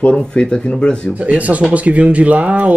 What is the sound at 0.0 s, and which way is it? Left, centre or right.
Speech, left.